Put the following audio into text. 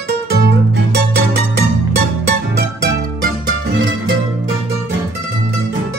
(no speech)